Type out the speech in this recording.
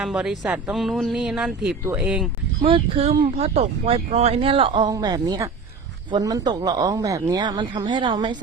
บริษัทต้องนู่นนี่นั่นถีบตัวเองมืดครึ้มเพราะตกปล่อยๆเนี่ยละอองแบบเนี้ย ฝนมันตกละอองแบบเนี้ย มันทำให้เราไม่